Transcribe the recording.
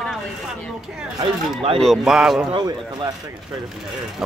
I usually light it and just throw it at the last second straight up in the air.